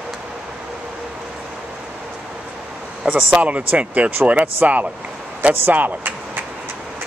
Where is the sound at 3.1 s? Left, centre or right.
Right.